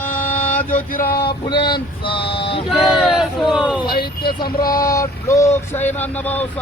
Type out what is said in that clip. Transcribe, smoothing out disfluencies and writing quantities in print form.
ज्योतिराव फुलेंचा, साहित्य सम्राट लोकशाही अण्णाभाऊ.